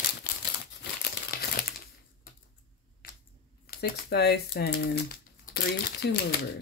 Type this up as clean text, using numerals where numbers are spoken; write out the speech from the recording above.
6 dice and 2 movers.